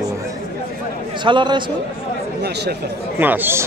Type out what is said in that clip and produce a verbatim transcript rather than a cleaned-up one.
شحال الريسو؟ اثناش. اثناش.